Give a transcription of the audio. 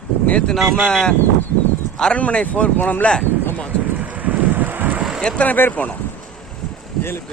நேற்று நாம் அரண்மனை 4 போனோம்ல? ஆமாம். எத்தனை பேர் போனோம்? 7.